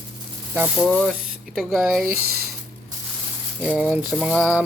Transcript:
Tapos, ito guys, yun, sa mga